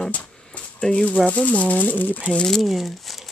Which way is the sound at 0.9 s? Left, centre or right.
Left.